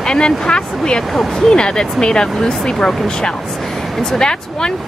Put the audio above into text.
And then possibly a coquina that's made of loosely broken shells. And so that's one